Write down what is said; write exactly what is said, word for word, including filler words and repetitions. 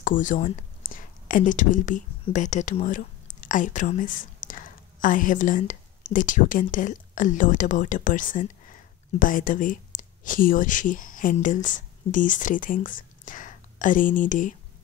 Goes on and it will be better tomorrow. I promise. I have learned that you can tell a lot about a person by the way he or she handles these three things: a rainy day.